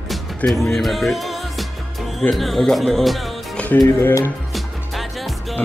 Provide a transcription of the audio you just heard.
Did me in a bit. You get me? I got a little key there.